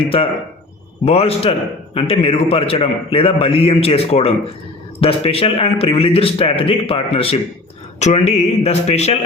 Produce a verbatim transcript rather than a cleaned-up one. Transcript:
Bolster అంటే మెరుగుపరచడం లేదా బలీయం చేసుకోవడం. The Special and Privileged Strategic Partnership. చూడండి, the special.